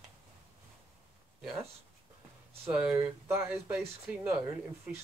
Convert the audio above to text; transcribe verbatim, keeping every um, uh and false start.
Yes? So that is basically known in freestyle.